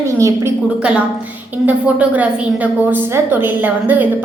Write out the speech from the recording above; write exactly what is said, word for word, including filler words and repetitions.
நீங்கள் எப்படி கொடுக்கலாம், இந்த ஃபோட்டோகிராஃபி இந்த கோர்ஸில் தொழிலில் வந்து இது.